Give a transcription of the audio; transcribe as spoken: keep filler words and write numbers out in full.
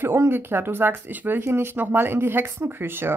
Umgekehrt, du sagst, ich will hier nicht nochmal in die Hexenküche.